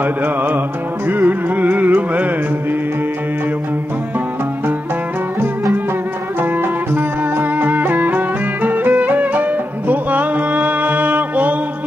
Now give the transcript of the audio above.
Hala gülmedim. Dua.